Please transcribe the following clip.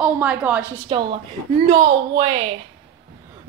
Oh my god, she's still alive. No way.